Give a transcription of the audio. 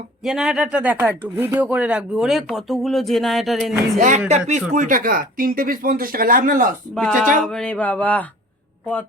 জেনারেটরটা দেখা একটু, ভিডিও করে রাখবি। ওরে কতগুলো জেনারেটর এনেছে। একটা পিস 20 টাকা, তিনটে পিস 50 টাকা, লাভ না লস? বাবারে বাবা, কত।